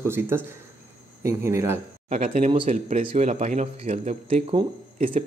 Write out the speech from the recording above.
Cositas en general. Acá tenemos el precio de la página oficial de Auteco. Este